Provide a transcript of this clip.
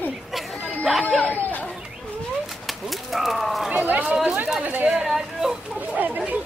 Wait, what is she doing over there?